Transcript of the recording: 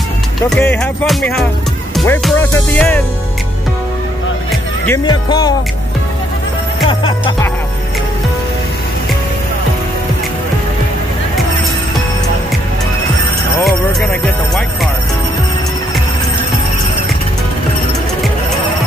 Okay, have fun, mija. Wait for us at the end. Give me a call. Oh, we're gonna get the white car.